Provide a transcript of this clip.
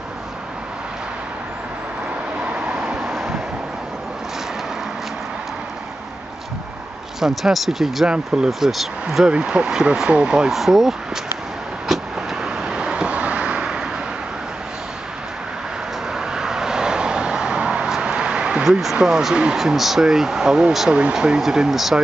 Fantastic example of this very popular 4x4. The roof bars that you can see are also included in the sale.